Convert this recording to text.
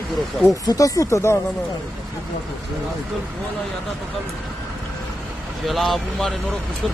100, 100, da, da, da. La stâlpul ăla i-a dat-o ca lumea. Și el a avut mare noroc cu stâlpul.